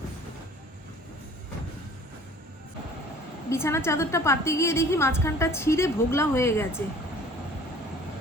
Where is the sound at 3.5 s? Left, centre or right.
Centre.